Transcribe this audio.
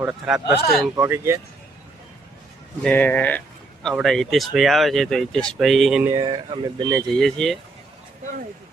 આપણે Tharad bus station પહોંચી ગયા ને આપણે હિતેશભાઈ આવે છે, તો હિતેશભાઈને અમે બંને જઈએ છીએ.